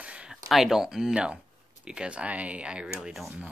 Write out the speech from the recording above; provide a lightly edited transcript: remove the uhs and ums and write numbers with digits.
I don't know, because I really don't know.